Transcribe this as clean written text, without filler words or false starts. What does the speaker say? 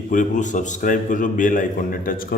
પૂરેપૂરું સબસ્ક્રાઈબ કરજો, બેલ આઇકોનને ટચ કરો.